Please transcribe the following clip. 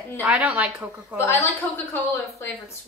No. I don't like Coca-Cola. But I like Coca-Cola flavored.